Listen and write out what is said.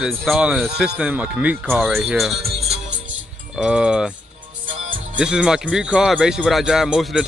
Installing a system in my commute car right here. This is my commute car, basically what I drive most of the